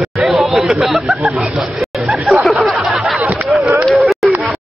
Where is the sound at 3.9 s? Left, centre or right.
Centre.